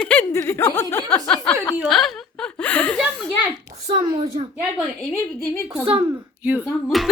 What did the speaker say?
Indiriyor. Emir bir şey söylüyor. Tadacak mı? Gel. Kusam mı hocam? Gel bak Emir bir demir Kusam mı? Kusan mı?